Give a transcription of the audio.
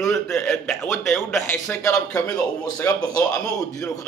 Dacwadda ay u dhexaysay garab kamida uu isaga baxo ama uu diidan uu ka.